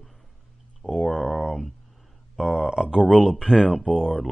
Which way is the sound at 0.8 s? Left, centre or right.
Right.